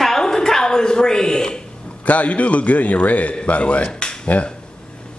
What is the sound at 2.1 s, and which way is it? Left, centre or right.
A man's voice, left.